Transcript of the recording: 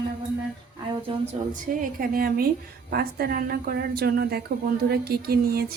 রান্নাবান্নার আয়োজন চলছে। এখানে আমি পাস্তা রান্না করার জন্য দেখো বন্ধুরা কি কি নিয়েছি।